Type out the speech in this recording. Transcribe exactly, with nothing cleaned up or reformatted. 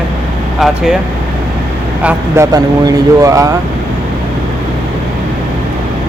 આ છે આઠ દાતાની ઓયણી. જો આ.